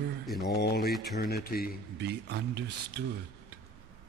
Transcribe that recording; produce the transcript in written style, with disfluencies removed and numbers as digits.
In all eternity be understood.